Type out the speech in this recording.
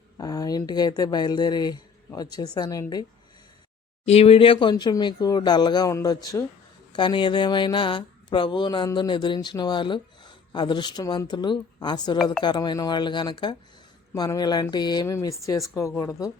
ఇంటికైతే బయలుదేరి వచ్చేసానండి. ఈ వీడియో కొంచెం మీకు డల్గా ఉండొచ్చు, కానీ ఏదేమైనా ప్రభువు నందు ఎదిరించిన వాళ్ళు అదృష్టవంతులు, ఆశీర్వాదకరమైన వాళ్ళు కనుక మనం ఇలాంటివి ఏమీ మిస్ చేసుకోకూడదు.